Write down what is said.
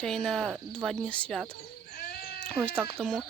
Ще й на 2 дні свят. Ось так тому.